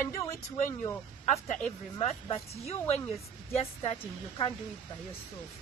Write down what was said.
Do it when you're after every month, but you, when you're just starting, you can't do it by yourself.